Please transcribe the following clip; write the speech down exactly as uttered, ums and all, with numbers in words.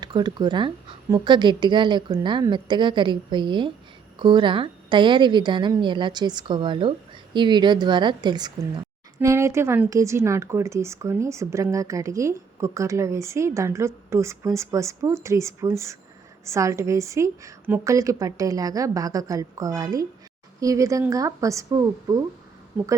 నాటుకోడి కూర ముక్క గట్టిగా లేకుండా మెత్తగా కరిగిపోయే కూర తయారీ విధానం ఎలా చేసుకోవాలో ఈ వీడియో ద్వారా తెలుసుకుందాం. నేనైతే వన్ కేజీ నాటుకోడి తీసుకొని శుభ్రంగా కడిగి కుక్కర్లో వేసి దాంట్లో టూ స్పూన్స్ పసుపు, three spoons salt వేసి ముక్కలకి పట్టేలాగా బాగా కలుపుకోవాలి. ఈ విధంగా పసుపు, ఉప్పు ముక్కలు.